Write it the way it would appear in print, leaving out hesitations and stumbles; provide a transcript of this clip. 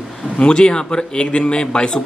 मुझे यहाँ पर एक दिन में 2200।